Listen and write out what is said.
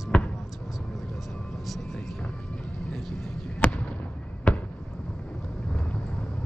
Mean a lot to us. It really does help us. So thank you. Thank you. Thank you.